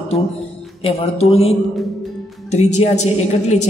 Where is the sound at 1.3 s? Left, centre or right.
Left.